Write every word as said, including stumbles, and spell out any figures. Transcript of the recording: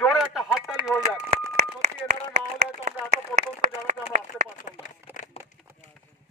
জোরে একটা হাততালি হয়ে যাক। সত্যি এনারা না হলে হয়তো আমরা এত প্রত্যন্ত জায়গাতে আমরা আসতে পারতাম না।